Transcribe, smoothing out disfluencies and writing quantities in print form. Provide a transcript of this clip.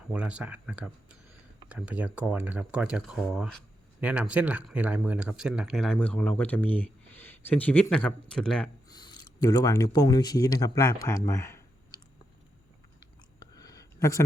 โหราศาสตร์นะครับ การพยากรณ์นะครับ ก็จะขอแนะนำเส้นหลักในลายมือนะครับ เส้นหลักในลายมือของเราก็จะมีเส้นชีวิตนะครับ จุดแรก อยู่ระหว่างนิ้วโป้งนิ้วชี้นะครับ ลากผ่านมา ลักษณะ